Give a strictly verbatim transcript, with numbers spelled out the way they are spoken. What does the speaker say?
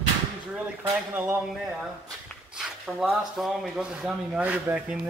He's really cranking along now. From last time we got the dummy motor back in.